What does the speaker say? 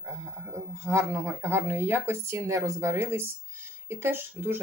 гарної якості, не розварились і теж дуже.